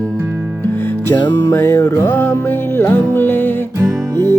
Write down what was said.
จะไม่รอไม่ลังเล อี